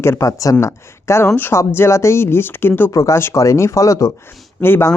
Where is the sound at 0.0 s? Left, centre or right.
Left.